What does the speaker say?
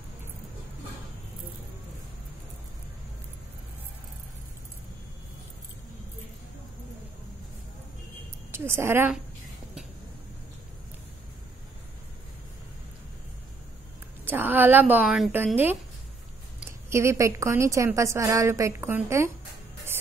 చూసారా, చాలా బాగుంటుంది. ఇవి పెట్టుకొని చెంపస్వరాలు పెట్టుకుంటే.